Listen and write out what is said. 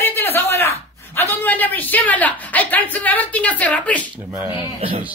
അറിയത്തില്ല സഹോദര, അതൊന്നും എന്റെ വിഷയമല്ല. I consider everything as a rubbish. Amen.